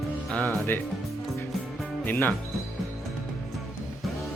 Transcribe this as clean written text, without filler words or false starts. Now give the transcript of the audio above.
అదే నిన్న.